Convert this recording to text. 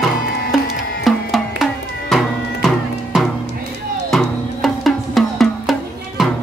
(no speech)